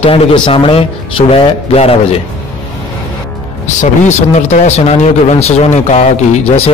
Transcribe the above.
Stand के सामने सुबह 11 बजे। सभी स्वतंत्रता सेनानियों के वंशजों ने कहा कि जैसे।